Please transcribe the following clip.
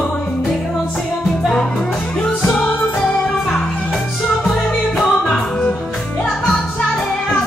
Il negro non sia più bello, io non sono vero, ma sono pure diplomato e la faccia nera.